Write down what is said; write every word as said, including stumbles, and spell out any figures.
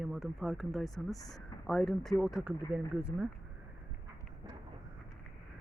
Yapamadım farkındaysanız. Ayrıntıya o takıldı benim gözüme.